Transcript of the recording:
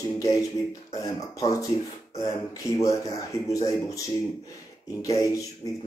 To engage with a positive keyworker who was able to engage with